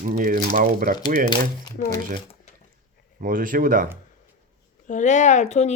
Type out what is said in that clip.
Nie, mało brakuje, nie? No. Także może się uda. Real Toni.